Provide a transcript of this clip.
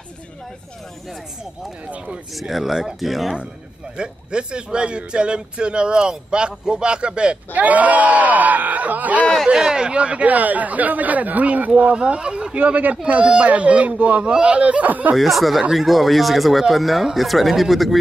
See, I like Dion. This is where you tell him turn around. Back, go back a bit. Hey, you ever get a green guava? You ever get pelted by a green guava? Oh, you still have that green guava using as a weapon now? You're threatening people with the green